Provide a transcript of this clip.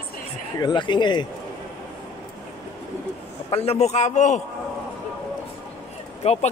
Laki nga eh. Kapal na mukha mo. Ikaw pag